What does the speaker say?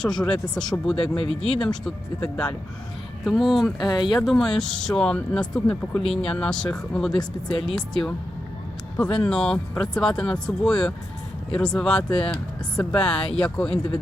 Що журитися, що буде, як ми відійдемо, що тут і так далі. Тому я думаю, що наступне покоління наших молодих спеціалістів повинно працювати над собою і розвивати себе як.